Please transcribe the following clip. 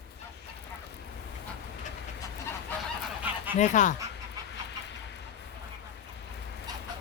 เนี่ยค่ะ